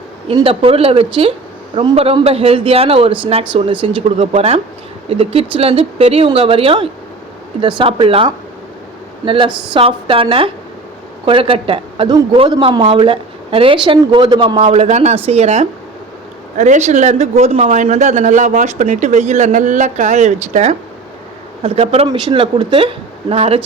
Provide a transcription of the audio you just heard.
இந்த பொருளை வச்சு ரொம்ப ரொம்ப ஹெல்த்தியான ஒரு ஸ்நாக்ஸ் ஒன்று செஞ்சு கொடுக்க போகிறேன். இது கிட்ஸ்லேருந்து பெரியவங்க வரையும் இதை சாப்பிட்லாம். நல்லா சாஃப்டான கொழுக்கட்டை, அதுவும் கோதுமை மாவில், ரேஷன் கோதுமை மாவில் தான் நான் செய்கிறேன். ரேஷன்லேருந்து கோதுமை வாங்கிட்டு வந்து அதை நல்லா வாஷ் பண்ணிவிட்டு வெயிலில் நல்லா காய வச்சுட்டேன். அதுக்கப்புறம் மிஷினில் கொடுத்து நான் அரைச்சி.